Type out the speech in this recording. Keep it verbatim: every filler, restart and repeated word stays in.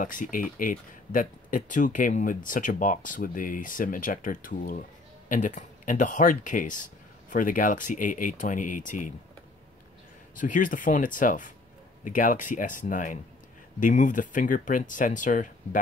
Galaxy A eight that it too came with such a box with the SIM ejector tool and the and the hard case for the Galaxy A eight twenty eighteen. So here's the phone itself, the Galaxy S nine. They moved the fingerprint sensor back.